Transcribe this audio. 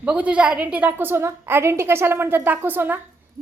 बघू तुझी आयडेंटिटी दाखव सोना. आयडेंटिटी कशाला म्हणतात दाखव सोना.